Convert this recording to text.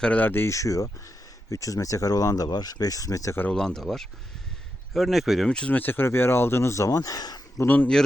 Metrekareler değişiyor. 300 metrekare olan da var, 500 metrekare olan da var. Örnek veriyorum, 300 metrekare bir yere aldığınız zaman bunun yarısı